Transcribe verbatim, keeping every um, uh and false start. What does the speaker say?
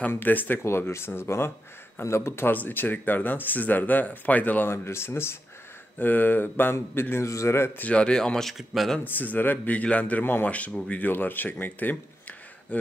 Hem destek olabilirsiniz bana, hem de bu tarz içeriklerden sizler de faydalanabilirsiniz. Ben bildiğiniz üzere ticari amaç gütmeden sizlere bilgilendirme amaçlı bu videoları çekmekteyim.